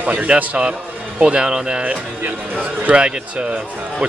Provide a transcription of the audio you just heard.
On your desktop, pull down on that, drag it to